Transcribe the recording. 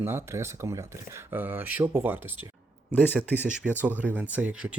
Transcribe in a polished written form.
На 3S акумуляторі. Що по вартості? 10 500 гривень — це якщо